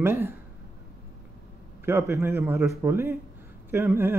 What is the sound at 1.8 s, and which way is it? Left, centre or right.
Speech, centre.